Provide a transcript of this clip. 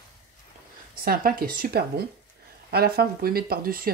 C'est un pain qui est super bon. À la fin, vous pouvez mettre par-dessus.